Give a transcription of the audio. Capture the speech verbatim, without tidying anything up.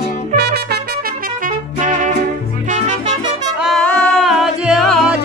Ay, ay.